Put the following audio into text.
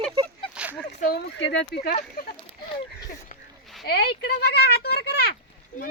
मुख्याध्यापिका. ए, इकडे बघा, हात वर करा.